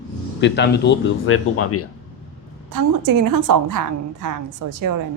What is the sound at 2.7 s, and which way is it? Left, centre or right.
A woman's voice, right.